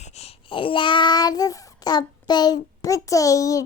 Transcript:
എല്ലാവരും സബ്സ്ക്രൈബ് ചെയ്യും.